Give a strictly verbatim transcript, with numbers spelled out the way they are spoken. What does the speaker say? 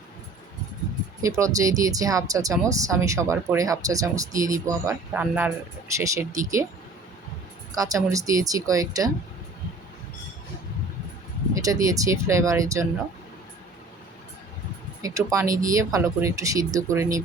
এই পর্যায়ে দিয়েছি হাফ চা চামচ, আমি সবার পরে হাফ চা চামচ দিয়ে দিব আবার রান্নার শেষের দিকে। কাঁচামরিচ দিয়েছি কয়েকটা, এটা দিয়েছি ফ্লেভারের জন্য। একটু পানি দিয়ে ভালো করে একটু সিদ্ধ করে নিব।